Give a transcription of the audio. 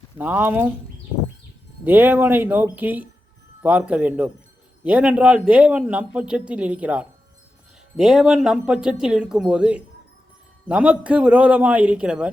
நாமும் தேவனை நோக்கி பார்க்க வேண்டும். ஏனென்றால் தேவன் நம் பட்சத்தில் இருக்கிறார். தேவன் நம் பட்சத்தில் இருக்கும்போது நமக்கு விரோதமாக இருக்கிறவன்.